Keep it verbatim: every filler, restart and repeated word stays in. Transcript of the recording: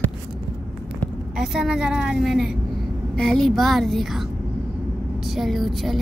ऐसा नज़ारा आज मैंने पहली बार देखा। चलो चले।